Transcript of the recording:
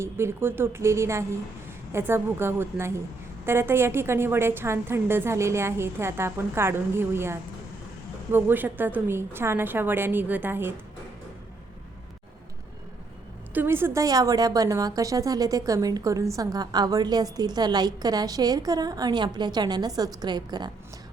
बिलकुल तुटलेली नाही, याचा भुगा होत नाही. तर आता या ठिकाणी वड्या छान थंड झालेल्या आहेत, हे आता आपण काढून घेऊयात. बघू शकता तुम्ही, छान अशा वड्या निघत आहेत. तुम्ही सुद्धा या वड्या बनवा, कशा झाल्या ते कमेंट करून सांगा. आवडले असतील तर लाईक करा, शेअर करा आणि आपल्या चॅनलला सबस्क्राईब करा.